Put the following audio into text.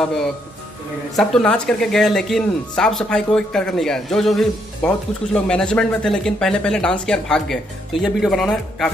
सब तो नाच करके गए, लेकिन साफ सफाई कोई कर नहीं गया। जो जो भी बहुत कुछ कुछ लोग मैनेजमेंट में थे, लेकिन पहले पहले डांस किया और भाग गए। तो ये वीडियो बनाना काफ़ी।